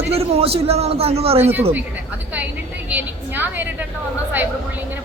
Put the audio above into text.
ഒരു മോശമില്ലാന്നാണ് താങ്കൾ പറയുന്നത് ഇപ്പോഴും. അത് കഴിഞ്ഞിട്ട് ഞാൻ നേരിടേണ്ട വന്ന സൈബർ ബുള്ളിങ്ങിനെ.